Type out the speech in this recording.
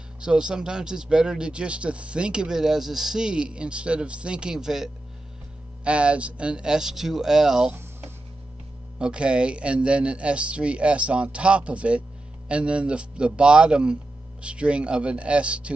So sometimes it's better to just to think of it as a C instead of thinking of it as an S2L, okay, and then an S3S on top of it, and then the bottom string of an S2